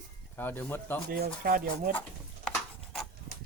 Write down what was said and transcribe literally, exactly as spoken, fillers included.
ข้าวเดียวหมดเนาะ เดียวข้าวเดียวหมด.